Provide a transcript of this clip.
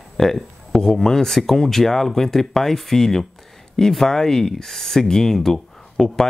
O romance com o diálogo entre pai e filho e vai seguindo. O pai